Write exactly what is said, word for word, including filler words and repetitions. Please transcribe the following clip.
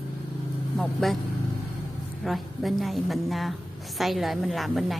Một bên. Rồi bên này mình xây lại, mình làm bên này.